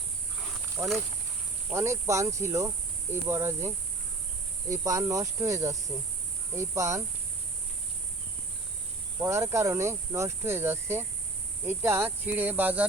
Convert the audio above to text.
অনেক অনেক পান ছিল এই বরাজে, এই পান নষ্ট হয়ে যাচ্ছে। এই পান পড়ার কারণে নষ্ট হয়ে যাচ্ছে। এটা ছিঁড়ে বাজার।